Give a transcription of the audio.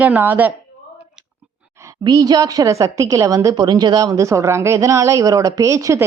நாத பீஜாட்சர சக்திகளை வந்து பொறிஞ்சதா வந்து சொல்கிறாங்க. இதனால் இவரோட பேச்சு.